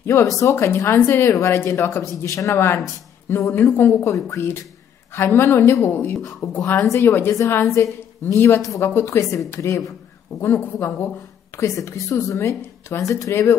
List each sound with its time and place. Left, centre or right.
0.0 s speech: left
6.5 s speech: left
6.8 s speech: left
7.7 s a woman's voice: left
11.5 s speech: left